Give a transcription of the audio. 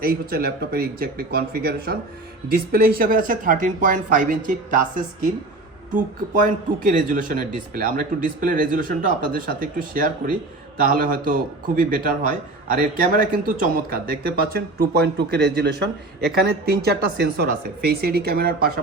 এই হচ্ছে ল্যাপটপের exactly configuration. Display হিসাবে আছে 13.5 inch touch screen, 2.2K রেজুলেশনের display. আমরা একটু ডিসপ্লে রেজুলেশনটা আপনাদের সাথে একটু শেয়ার করি, তাহলে হয়তো খুবই বেটার হয়। আর এর ক্যামেরা কিন্তু চমৎকার, দেখতে পাচ্ছেন 2.2K resolution. এখানে তিন চারটা সেন্সর আছে, ফেস আইডি ক্যামেরার পাশাপাশি।